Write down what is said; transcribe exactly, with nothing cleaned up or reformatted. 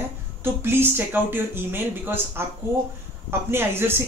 तो please check out your email, because आपको अपने आइजर से।